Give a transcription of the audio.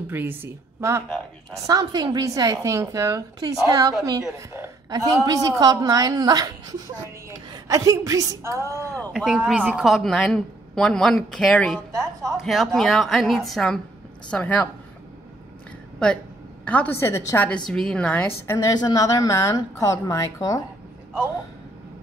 Breezy. But something, Breezy, I think. Please help me. I think Breezy called 99. I think Breezy called 911 Carrie. Well, that's awesome. Help me out. I need some help. But how to say, the chat is really nice. And there's another man called Michael. Oh.